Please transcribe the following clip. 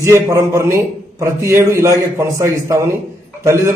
విజయ పరంపరని ప్రతి ఏడు ఇలాగే కొనసాగిస్తామని తల్లిదండ్రులు.